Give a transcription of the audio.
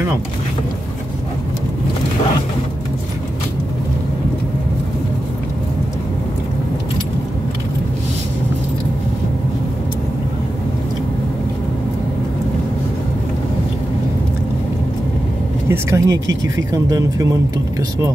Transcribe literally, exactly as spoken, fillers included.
Não. E esse carrinho aqui que fica andando, filmando tudo, pessoal.